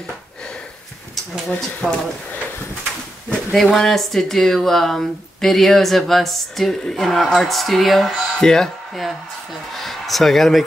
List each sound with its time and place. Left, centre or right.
1.5 s speech: centre
3.5 s speech: centre
9.8 s a sound: centre